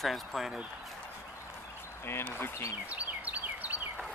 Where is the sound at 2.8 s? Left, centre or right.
Right.